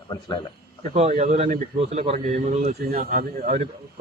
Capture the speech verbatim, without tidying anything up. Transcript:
മനസ്സിലായില്ല. ഇപ്പോൾ അതുപോലെ തന്നെ ബിഗ് ബോസിലെ കുറെ ഗെയിമുകൾ എന്ന് വെച്ച് കഴിഞ്ഞാൽ അത് അവർ.